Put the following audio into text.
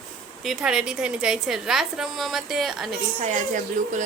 Tirtha ready થઈને જાય છે રાસ રમવા માટે અને તીર્થાએ આજે બ્લુ કલર.